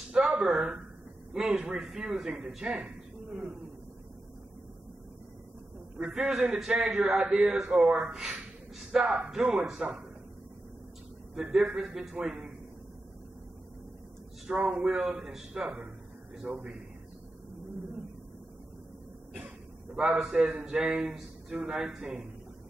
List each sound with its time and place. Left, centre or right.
0.1 s a sound: centre
1.3 s a man's voice: centre
5.9 s a man's voice: centre
11.3 s a man's voice: centre
14.5 s speech: right
14.8 s a man's voice: centre
20.0 s a man's voice: centre